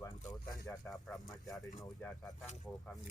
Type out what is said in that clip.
Vanto saññatā brahmacārino yāthatthaṃ bhogaṃ.